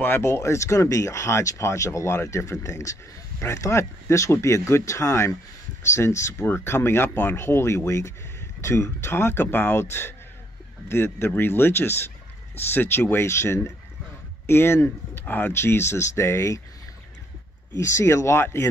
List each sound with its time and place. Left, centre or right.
0.2 s speech: left
17.7 s speech: left